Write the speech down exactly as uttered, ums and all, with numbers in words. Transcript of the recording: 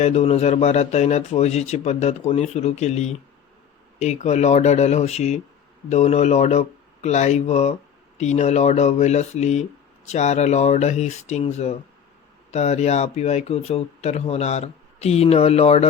दोन हजार बारा तैनात फौजीची पद्धत कोणी सुरू केली? एक लॉर्ड डलहौसी, दोन लॉर्ड क्लाईव्ह, तीन लॉर्ड वेलस्ली, चार लॉर्ड हेस्टिंग्ज. तर या पी वाय क्यूचं उत्तर होणार तीन लॉर्ड.